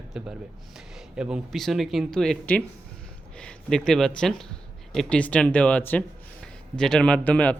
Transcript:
রাখতে পারবে। এবং পিছনে কিন্তু একটি দেখতে পাচ্ছেন একটি স্ট্যান্ড দেওয়া আছে, যেটার মাধ্যমে।